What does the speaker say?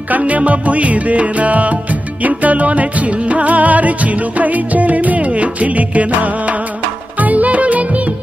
కన్యమబ్బు ఇదేనా, ఇంతలోనే చిన్నారి చినుకై చెలిమే చిలికెనా. అల్లరులన్నీ.